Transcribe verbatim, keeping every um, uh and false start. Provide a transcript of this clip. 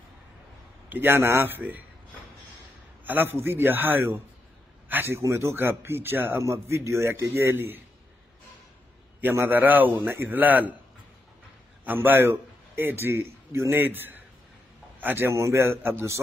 Kijana afe. Alafu dhidi ya hayo hati kumetoka picha ama video ya kejeli ya madharau na idhlal ambayo eti Junaid ati amwambia Abdul.